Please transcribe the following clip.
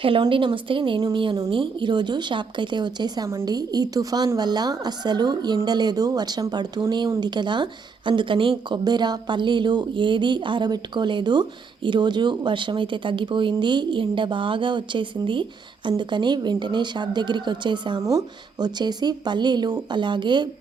Hello అండి, నమస్తే. నేను మీ అనుని. ఈరోజు షాప్కి అయితే వచ్చేసామండి. ఈ తుఫాన్ వల్ల అస్సలు ఎండలేదు, వర్షం పడుతూనే ఉంది కదా. అందుకని కొబ్బెర పల్లీలు ఏది ఆరబెట్టుకోలేదు. ఈరోజు వర్షం అయితే తగ్గిపోయింది, ఎండ బాగా వచ్చేసింది. అందుకని వెంటనే షాప్ దగ్గరికి వచ్చేసాము. వచ్చేసి పల్లీలు అలాగే.